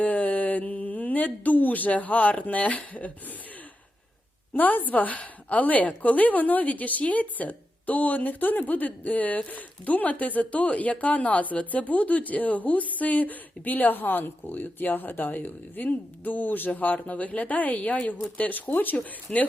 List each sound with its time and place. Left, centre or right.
0.0 s a woman's voice: left
4.5 s a woman's voice: left
18.9 s a woman's voice: left